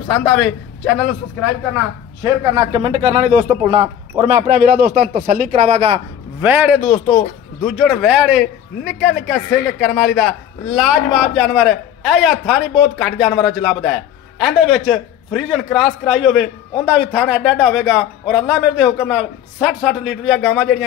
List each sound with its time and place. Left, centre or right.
0.1 s a man's voice: centre
2.2 s a man's voice: centre
6.4 s a man's voice: centre